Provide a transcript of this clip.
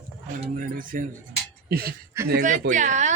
எங்க போய்?